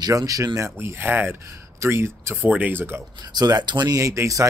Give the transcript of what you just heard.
Conjunction that we had 3 to 4 days ago. So that 28-day cycle.